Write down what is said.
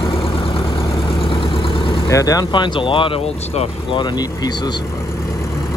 Yeah, Dan finds a lot of old stuff, a lot of neat pieces.